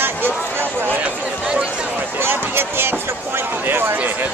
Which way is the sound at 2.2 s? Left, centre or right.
Right.